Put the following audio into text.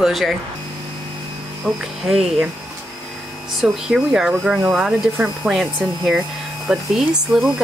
Enclosure. Okay, so here we are. We're growing a lot of different plants in here, but these little